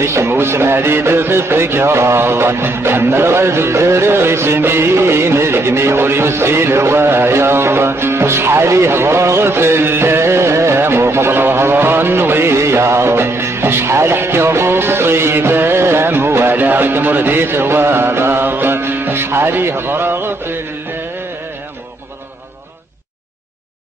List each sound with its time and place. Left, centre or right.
0.0 s speech: right